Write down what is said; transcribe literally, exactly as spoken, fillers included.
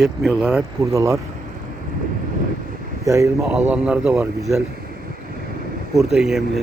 Etmiyorlar, hep buradalar. Yayılma alanları da var güzel. Burada yemli.